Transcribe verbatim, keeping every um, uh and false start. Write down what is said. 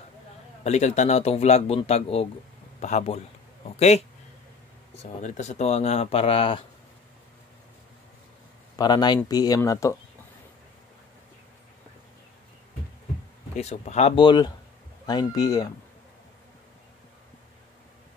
Balik ag tanaw tong vlog buntag og pahabol. Okay? So dito sa to nga para para nine P M na to. Okay, so pahabol nine P M.